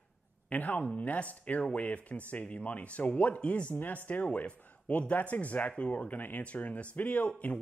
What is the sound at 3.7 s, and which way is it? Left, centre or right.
A man's voice, left.